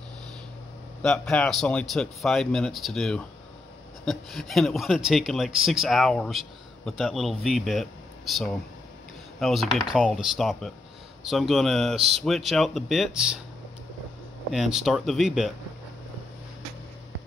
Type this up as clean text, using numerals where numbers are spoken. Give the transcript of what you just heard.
That pass only took 5 minutes to do, and it would have taken like 6 hours with that little V-bit. So that was a good call to stop it. So I'm going to switch out the bits and start the V-bit.